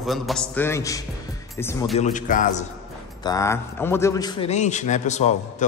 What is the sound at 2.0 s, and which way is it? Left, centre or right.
Speech, left.